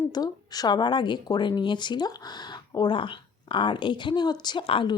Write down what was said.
কিন্তু সবার আগে করে নিয়েছিল ওরা। আর এইখানে হচ্ছে আলু।